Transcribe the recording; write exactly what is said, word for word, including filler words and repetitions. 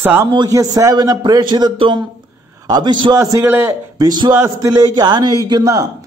സാമൂഹ്യ സേവന പ്രേഷിതത്വം, അവിശ്വാസികളെ വിശ്വാസത്തിലേക്ക് ആനയിക്കുന്ന.